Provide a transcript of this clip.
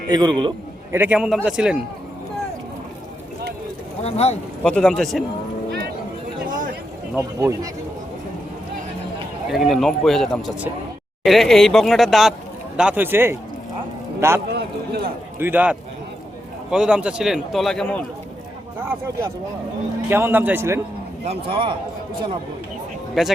এই গরুগুলো এটা কেমন দাম চাচ্ছিলেন? কত দাম চাচ্ছেন? 90। এটা কিন্তু 90,000 দাম চাচ্ছে। এটা এই বকনাটা দাঁত হয়েছে? দাঁত দুই দাঁত। কত দাম চাচ্ছিলেন? তলা কেমন? কেমন দাম চাইছিলেন? দাম চাওয়া 95। বেচা।